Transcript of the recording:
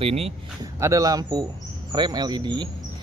Ini ada lampu rem LED.